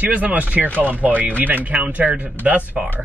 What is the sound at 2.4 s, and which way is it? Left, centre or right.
Speech, right.